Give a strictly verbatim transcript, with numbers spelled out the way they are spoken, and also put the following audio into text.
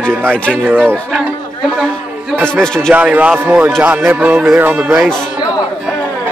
At nineteen year old. That's Mister Johnny Rothmore, John Nipper over there on the bass.